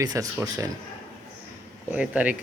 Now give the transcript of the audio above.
Recharge করছেন, কয় তারিখ?